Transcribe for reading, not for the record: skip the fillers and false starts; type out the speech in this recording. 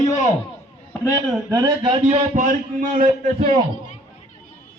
અને દરેક ગાડીઓ પાર્કિંગમાં લઈ લેશો.